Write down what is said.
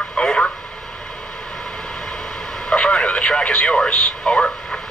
Over. Affirmative, the track is yours. Over.